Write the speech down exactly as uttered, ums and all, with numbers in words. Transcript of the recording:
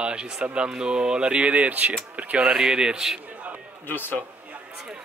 Ci sta dando l'arrivederci, perché è un arrivederci. Giusto? Sì.